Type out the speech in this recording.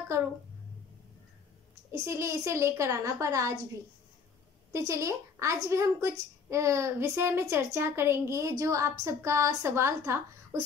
करूं, इसीलिए इसे लेकर आना पड़ा आज भी। तो चलिए आज भी हम कुछ विषय में चर्चा करेंगे जो आप सबका सवाल था उस।